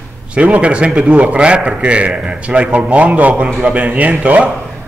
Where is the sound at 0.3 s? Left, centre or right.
Right.